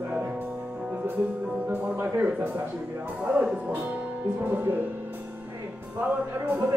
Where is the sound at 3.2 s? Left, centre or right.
Centre.